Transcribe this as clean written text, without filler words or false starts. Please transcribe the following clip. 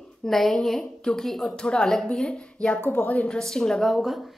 नया ही है क्योंकि और थोड़ा अलग भी है, ये आपको बहुत इंटरेस्टिंग लगा होगा।